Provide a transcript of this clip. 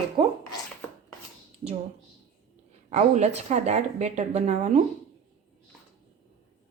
શકો. જો, આવું લચકાદાર બેટર બનાવવાનું.